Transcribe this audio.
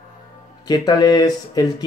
¿Qué tal es el